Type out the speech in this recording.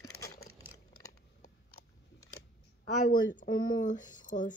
I was almost close.